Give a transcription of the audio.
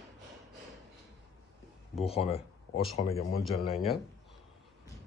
Bu xona oshxonaga mo'ljallangan.